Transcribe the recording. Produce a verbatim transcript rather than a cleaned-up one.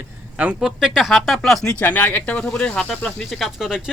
এবং প্রত্যেকটা হাতা প্লাস নিচে, আমি একটা কথা বলি, হাতা প্লাস নিচে কাজ করা থাকছে।